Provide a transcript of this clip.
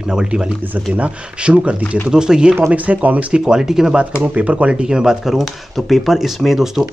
Novelty वाली इज्जत देना शुरू कर दीजिए। तो दोस्तों ये कॉमिक्स है। कॉमिक्स की क्वालिटी की मैं बात करूं, पेपर क्वालिटी की मैं बात करूं, तो पेपर इसमें दोस्तों